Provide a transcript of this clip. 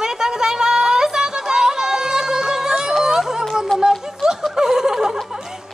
めでとうございます。ありがとうございます。もう泣きそう。